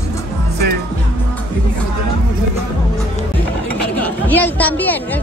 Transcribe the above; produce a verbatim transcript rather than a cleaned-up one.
Sí. Y él también. Él.